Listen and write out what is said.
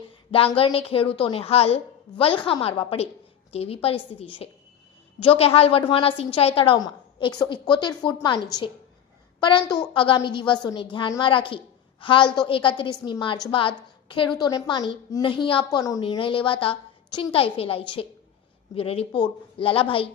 ડાંગરને ખેડૂતોને હાલ વલખા મારવા પડે તેવી પરિસ્થિતિ છે. જો કે હાલ વઢવાણા સિંચાઈ તળાવમાં 171 ફૂટ પાણી છે, પરંતુ આગામી દિવસોને ધ્યાનમાં રાખી હાલ તો 31મી માર્ચ બાદ ખેડૂતોને પાણી નહીં આપવાનો નિર્ણય લેવાતા ચિંતાએ ફેલાઈ છે. Bureau report, Lalabhai.